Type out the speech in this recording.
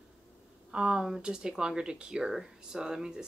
Just take longer to cure. So that means it